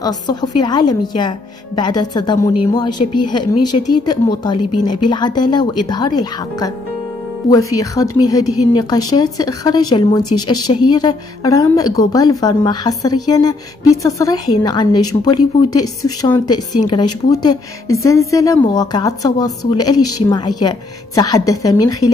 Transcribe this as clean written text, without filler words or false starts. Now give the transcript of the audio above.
الصحف العالمية بعد تضامن معجبيه من جديد مطالبين بالعدالة وإظهار الحق. وفي خضم هذه النقاشات خرج المنتج الشهير رام غوبال فارما حصريا بتصريح عن نجم بوليوود سوشانت سينغ راجبوت زلزل مواقع التواصل الاجتماعي. تحدث من خلال.